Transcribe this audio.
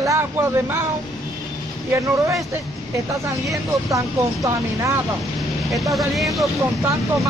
El agua de Mao y el noroeste está saliendo tan contaminada, está saliendo con tanto.